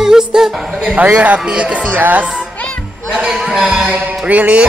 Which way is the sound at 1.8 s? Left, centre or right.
Right.